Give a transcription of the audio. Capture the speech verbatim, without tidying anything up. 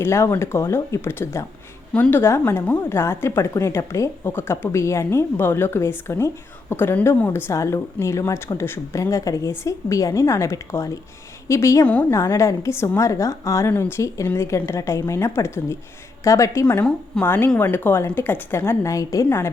ఎలా వండుకోవాలో ఇప్పుడు చూద్దాం. ముందుగా మనము రాత్రి పడుకునేటప్పుడే ఒక కప్పు బియ్యాన్ని బౌల్లోకి వేసుకొని ఒక రెండు మూడు సార్లు నీళ్లు మార్చుకుంటూ శుభ్రంగా కడిగేసి బియ్యాన్ని నానబెట్టుకోవాలి. ఈ బియ్యము నానడానికి సుమారుగా ఆరు నుంచి ఎనిమిది గంటల టైం అయినా పడుతుంది. కాబట్టి మనము మార్నింగ్ వండుకోవాలంటే ఖచ్చితంగా నైటే నానబెట్టుకోవాలి.